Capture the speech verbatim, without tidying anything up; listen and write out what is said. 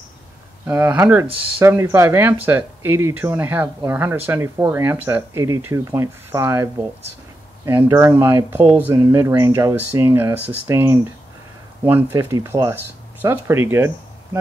Uh, one hundred seventy-five amps at eighty-two and a half, or one hundred seventy-four amps at eighty-two point five volts. And during my pulls in the mid-range, I was seeing a sustained one fifty plus. So that's pretty good.